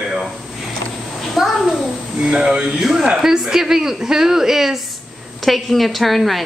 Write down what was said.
Mommy. No, you have. Who is taking a turn right